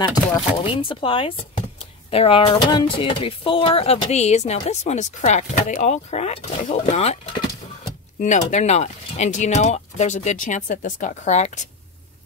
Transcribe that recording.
That to our Halloween supplies. There are 1, 2, 3, 4 of these. Now this one is cracked. Are they all cracked? I hope not. No, they're not. And do you know there's a good chance that this got cracked?